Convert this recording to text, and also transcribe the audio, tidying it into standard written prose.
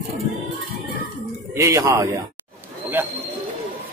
ये यहाँ आ गया, हो गया।